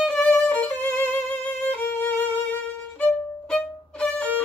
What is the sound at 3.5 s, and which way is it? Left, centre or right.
Music, centre.